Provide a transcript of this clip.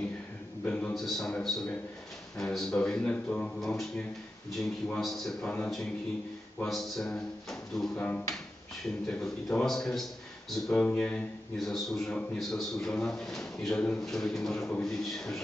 Będące same w sobie zbawienne, to wyłącznie dzięki łasce Pana, dzięki łasce Ducha Świętego. I ta łaska jest zupełnie niezasłużona i żaden człowiek nie może powiedzieć, że